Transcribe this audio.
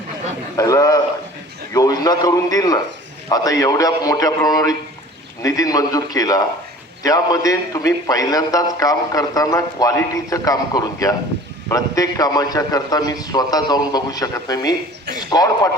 याला योजना करून देईल ना. आता एवढ्या मोठ्या प्रमाणावर निधी मंजूर केला, त्यामध्ये तुम्ही पहिल्यांदाच काम करताना क्वालिटीचं काम करून घ्या. प्रत्येक कामाच्या करता मी स्वतः जाऊन बघू शकत नाही, मी स्क्वॉड पाठवतो.